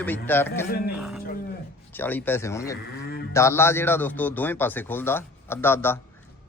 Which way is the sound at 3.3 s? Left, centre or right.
Centre.